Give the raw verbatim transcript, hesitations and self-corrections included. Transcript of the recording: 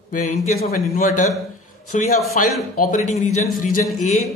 In case of an inverter. So we have five operating regions: region A,